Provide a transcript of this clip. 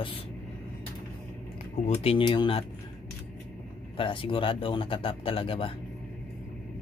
Hugutin nyo yung nut para sigurado nakatap talaga ba.